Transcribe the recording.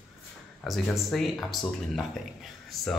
As you can see, absolutely nothing. So.